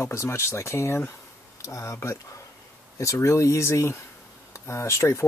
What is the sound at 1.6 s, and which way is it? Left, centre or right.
Speech, left.